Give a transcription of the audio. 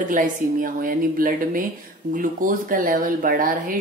Glycaemia हो, यानी blood में ग्लूकोज का लेवल बढ़ा रहे।